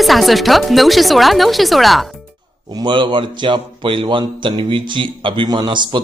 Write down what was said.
66 916 916. उमळवाडच्या पैलवान तन्वीची अभिमानास्पद.